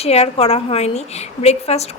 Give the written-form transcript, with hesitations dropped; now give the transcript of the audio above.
Share করা হয়নি। Breakfast.